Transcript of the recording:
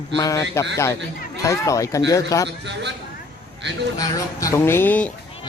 มาจับจ่ายใช้สอยกันเยอะครับ ตรงนี้